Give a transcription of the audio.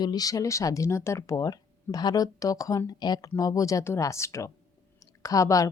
সালে স্বাধীনতার পর ভারত তখন এক নবজাত রাষ্ট্র। খাবার।